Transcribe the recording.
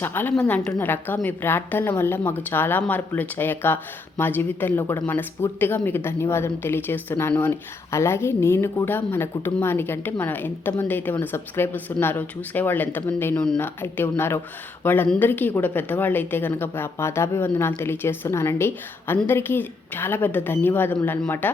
చాలామంది అంటున్నారు, అక్క మీ ప్రార్థనల వల్ల మాకు చాలా మార్పులు వచ్చాయక్క, మా జీవితంలో కూడా మనస్ఫూర్తిగా మీకు ధన్యవాదం తెలియజేస్తున్నాను అని. అలాగే నేను కూడా మన కుటుంబానికి, అంటే మన ఎంతమంది అయితే మన సబ్స్క్రైబర్స్ ఉన్నారో, చూసేవాళ్ళు ఎంతమంది అయితే ఉన్నారో వాళ్ళందరికీ కూడా పెద్దవాళ్ళు అయితే కనుక పాదాభివందనాలు తెలియజేస్తున్నానండి. అందరికీ చాలా పెద్ద ధన్యవాదములు అనమాట.